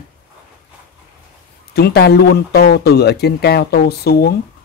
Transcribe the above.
Chúng ta luôn tô từ ở trên cao tô xuống.